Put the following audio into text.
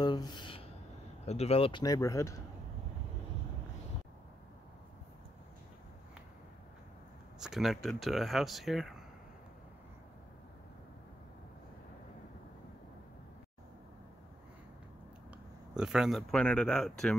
Of a developed neighborhood. It's connected to a house here. The friend that pointed it out to